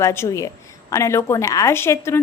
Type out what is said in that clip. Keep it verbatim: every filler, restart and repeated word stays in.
જોઈએ અને લોકોને આ શેત્રુ.